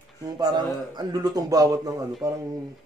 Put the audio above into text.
Yung parang ang lulutong bawat ng ano, parang.